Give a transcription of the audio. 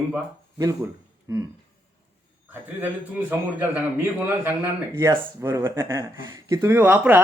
पहा. बिलकुल. खात्री झाली, तुम्ही समोरच्याला सांगा, मी कोणाला सांगणार नाही. यस, बरोबर, की तुम्ही वापरा.